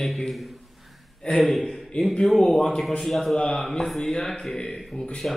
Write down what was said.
Quindi è lì. In più ho anche consigliato da mia zia, che comunque sia.